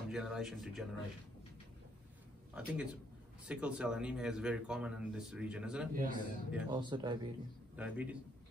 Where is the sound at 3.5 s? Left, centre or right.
Centre.